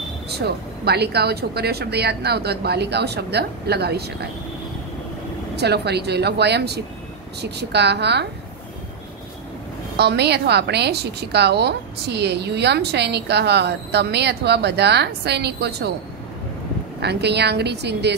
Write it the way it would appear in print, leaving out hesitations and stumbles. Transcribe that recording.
છો. બાલિકાઓ, છોકરીઓ શબ્દ યાદ ના આવતો હોય તો બાલિકાઓ શબ્દ લગાવી શકાય. ચલો, ફરી જોઈ લો. વયમ શિક્ષિકાઃ, અમે અથવા આપણે શિક્ષિકાઓ છીએ. યુયમ સૈનિકાઃ, તમે અથવા બધા સૈનિકો છો, કારણ કે અહીંયા આંગળી ચિંધે.